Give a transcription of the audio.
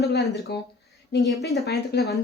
இருந்திருக்கும்? நீங்க எப்படி இந்த பயணத்துக்குள்ள வந்து?